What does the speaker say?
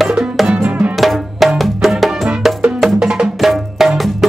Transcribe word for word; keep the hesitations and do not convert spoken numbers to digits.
(no speech)